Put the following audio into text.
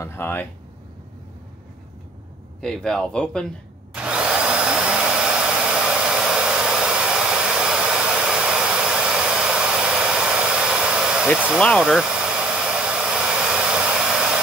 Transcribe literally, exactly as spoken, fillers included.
On high. Okay, valve open. It's louder.